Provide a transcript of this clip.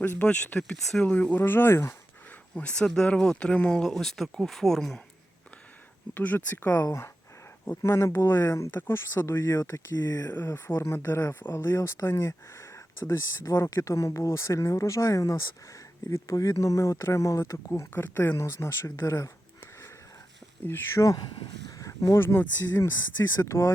Ось бачите, під силою урожаю ось це дерево отримало ось таку форму. Дуже цікаво. От в мене були також в саду є такі форми дерев, але я останні, це десь 2 роки тому було сильний урожай у нас, і відповідно ми отримали таку картину з наших дерев. І що можна в цій ситуації?